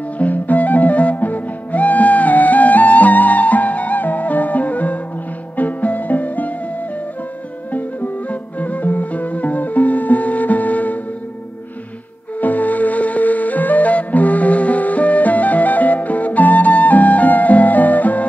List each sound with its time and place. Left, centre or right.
0.2 s music: left
7.7 s music: left
12.4 s flute: left